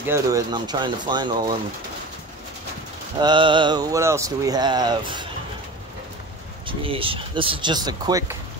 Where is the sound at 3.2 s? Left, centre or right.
Centre.